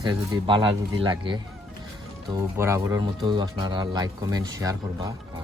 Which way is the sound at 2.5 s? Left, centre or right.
Centre.